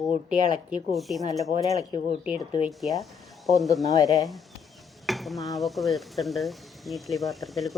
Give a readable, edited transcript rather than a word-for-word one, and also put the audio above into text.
കൂട്ടി ഇളക്കി കൂട്ടി നല്ലപോലെ ഇളക്കി കൂട്ടി എടുത്ത് വയ്ക്കുക പൊന്തുന്ന വരെ. അപ്പോൾ മാവൊക്കെ വീർത്തുണ്ട്. ഇനി ഇഡ്ഡലി പാത്രത്തിൽ.